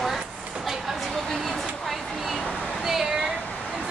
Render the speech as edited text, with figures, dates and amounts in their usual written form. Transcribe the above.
Like, I was hoping he'd surprise me there. And